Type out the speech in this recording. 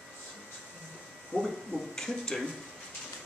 What we could do